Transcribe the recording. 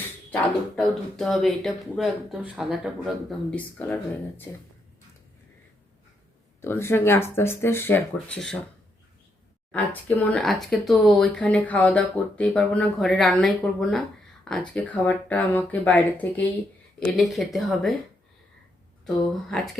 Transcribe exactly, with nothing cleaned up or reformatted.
চাদরটাও ধুতে হবে, এটা পুরো একদম সাদাটা পুরো একদম ডিসকালার হয়ে গেছে। তোমাদের সঙ্গে আস্তে আস্তে শেয়ার করছি সব। আজকে মনে আজকে তো ওইখানে খাওয়া দাওয়া করতেই পারবো না, ঘরে রান্নাই করবো না। আজকে খাবারটা আমাকে বাইরে থেকেই এনে খেতে হবে। তো আজকে।